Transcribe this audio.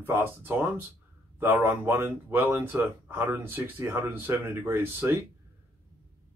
Faster times. They'll run well into 160, 170 degrees C.